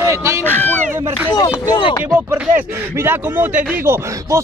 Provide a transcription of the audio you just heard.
El culo de Mercedes, sucede que vos perdés. Mirá cómo te digo, vos.